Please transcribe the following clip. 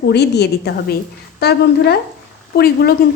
পুরি দিয়ে দিতে হবে। তাই বন্ধুরা, পুরিগুলো কিন্তু